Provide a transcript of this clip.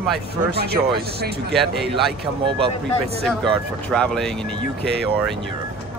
My first choice to get a Lycamobile prepaid SIM card for traveling in the UK or in Europe.